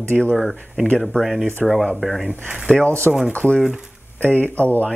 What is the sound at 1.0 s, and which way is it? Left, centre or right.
Speech, centre.